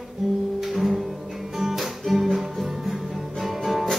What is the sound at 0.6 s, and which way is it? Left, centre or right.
Music, centre.